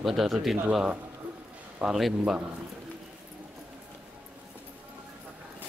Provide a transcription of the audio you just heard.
Badarudin II Palembang.